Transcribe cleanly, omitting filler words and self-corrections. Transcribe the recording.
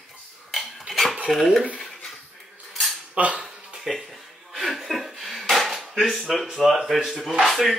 Pull. Oh dear. This looks like vegetable soup.